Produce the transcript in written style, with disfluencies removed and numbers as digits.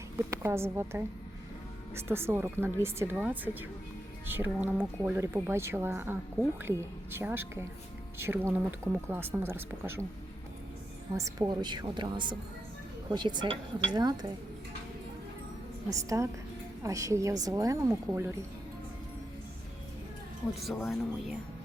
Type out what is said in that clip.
І показувати 140 на 220 в червоному кольорі. Побачила кухлі, чашки в червоному такому класному, зараз покажу. Ось поруч одразу. Хочеться взяти. Ось так. А ще є в зеленому кольорі. От в зеленому є.